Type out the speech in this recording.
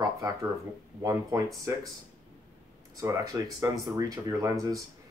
Crop factor of 1.6. So it actually extends the reach of your lenses.